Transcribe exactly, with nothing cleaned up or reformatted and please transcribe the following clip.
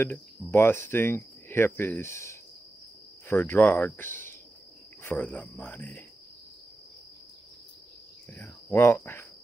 Busting hippies for drugs for the money. Yeah. Well,